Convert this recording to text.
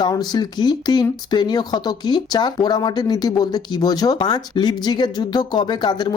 Council কি? 3, স্পেনীয় ক্ষত কি? 4, পোড়ামাটির নীতি বলতে কি বোঝো? 5, লিপজিগের যুদ্ধ কবে কাদের